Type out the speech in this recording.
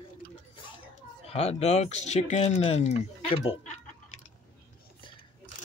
Hot dogs, chicken, and kibble.